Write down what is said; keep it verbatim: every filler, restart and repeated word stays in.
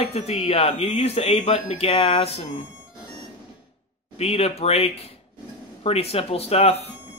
Like that the uh, you use the A button to gas and B to brake. Pretty simple stuff.